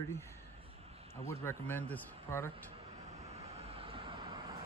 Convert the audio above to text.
I would recommend this product.